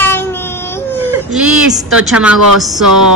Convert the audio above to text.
Listo, chamagoso.